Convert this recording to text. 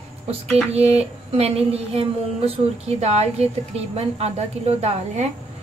उसके लिए मैंने ली है मूंग मसूर की दाल। ये तकरीबन आधा किलो दाल है।